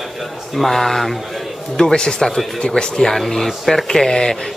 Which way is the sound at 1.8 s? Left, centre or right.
Centre.